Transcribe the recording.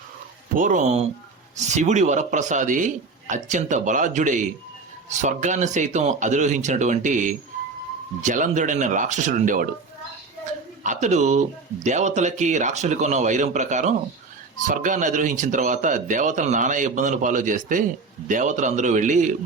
పూర్వం శివుడి వరప్రసాది అత్యంత బలాఢ్యుడై స్వర్గాన్ని సైతం అధిరోహించినటువంటి జలంధరుడైన రాక్షసుడు ఉండేవాడు. అతడు దేవతలకి రాక్షసులకి ఉన్న వైరం ప్రకారం స్వర్గాన్ని అధిరోహించిన తర్వాత దేవతలు నానా ఇబ్బందులు పాలు చేస్తే దేవతలు అందరూ వెళ్ళి